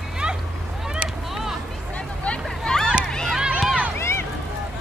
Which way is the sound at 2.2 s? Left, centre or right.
Centre.